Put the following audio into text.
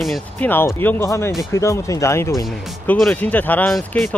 아니면 spin out 이런 거 하면 이제 그 다음부터 난이도가 있는 거야. 그거를 진짜 잘하는 스케이터.